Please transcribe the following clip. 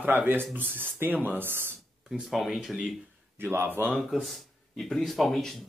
Através dos sistemas, principalmente ali de lavancas e principalmente